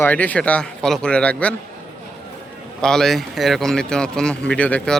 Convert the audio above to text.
ID, সেটা follow করে রাখবেন, তাহলে এরকম নিত্য নতুন ভিডিও দেখতে পারবেন।